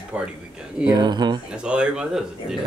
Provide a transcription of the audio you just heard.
Party weekend. Yeah. That's all everybody does.